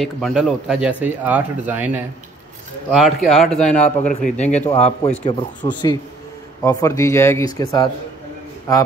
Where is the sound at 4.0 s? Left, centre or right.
Left.